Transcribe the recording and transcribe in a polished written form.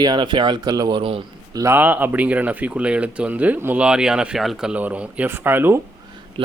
ஃபியால்கல்ல வரும். லா அப்படிங்கிற நஃபிக்குள்ள எழுத்து வந்து முலாரியான ஃபியால்கல்ல வரும். எஃப் அலு.